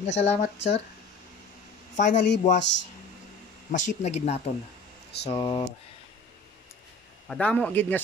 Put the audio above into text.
Nga salamat, sir. Finally, buwas, ma-ship na gid naton. So, madamo gid nga